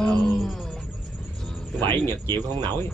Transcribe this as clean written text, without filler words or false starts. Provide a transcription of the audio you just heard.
Thứ bảy nhật chịu không nổi.